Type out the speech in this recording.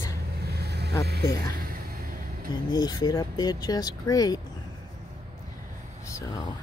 Up there. And they fit up there just great. So.